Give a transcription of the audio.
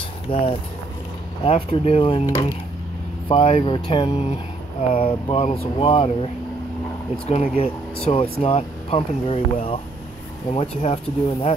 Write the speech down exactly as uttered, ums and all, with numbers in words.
That after doing five or ten uh, bottles of water, it's gonna get so it's not pumping very well. And what you have to do in that